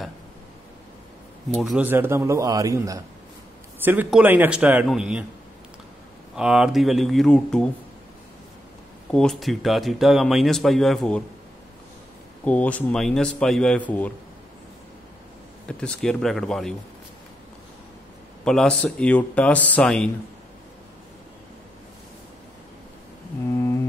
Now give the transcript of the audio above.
Modulus z دا مطلب r ہی ہوندا۔ صرف اکو line extra add ہونی ہے۔ R دی ویلیو کی؟ √2 cos theta, theta ہیگا minus pi by 4، cos minus pi by 4، ایتھے سکوائر بریکٹ پا لیو، plus iota sin۔